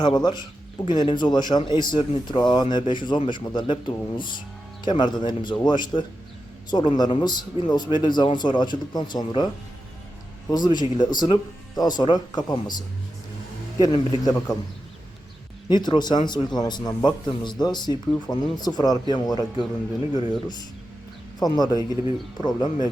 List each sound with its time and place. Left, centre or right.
0.0 s a man's voice: centre
10.5 s a man's voice: centre
13.7 s a man's voice: centre
15.7 s a man's voice: centre
21.3 s a man's voice: centre